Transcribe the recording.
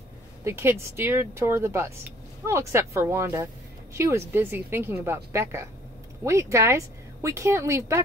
The kids steered toward the bus, all except for Wanda. She was busy thinking about Becca. Wait, guys, we can't leave Becca.